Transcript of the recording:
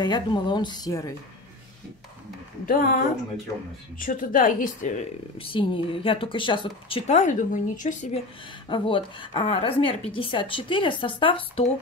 Я думала, он серый. Да. Темный-темный синий. Что-то, да, есть синий. Я только сейчас вот читаю, думаю, ничего себе. Вот. А размер 54, состав 100.